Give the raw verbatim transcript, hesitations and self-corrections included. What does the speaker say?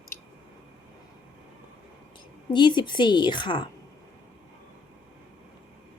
ยี่สิบสี่ค่ะ